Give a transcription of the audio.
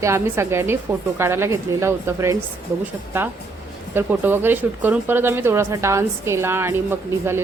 ते आम्ही सगळ्यांनी फोटो काढायला घेतलेला होता फ्रेंड्स, बघू शकता. तर फोटो वगैरे शूट करून परत आम्ही थोडासा डान्स केला आणि मग निघाले.